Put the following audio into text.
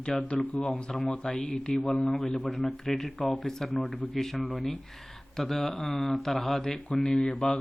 విద్యార్థులకు అవసరమవుతాయి. ఇటీవల వెలువడిన క్రెడిట్ ఆఫీసర్ నోటిఫికేషన్లోని తరహాదే కొన్ని.